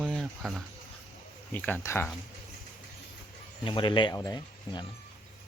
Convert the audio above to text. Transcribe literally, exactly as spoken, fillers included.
มือพะนะ มีการถาม ยังบ่ได้แล้วได้งั้น.